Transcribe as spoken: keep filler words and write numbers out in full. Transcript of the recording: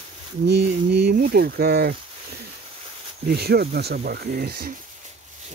Не, не ему только, а еще одна собака есть.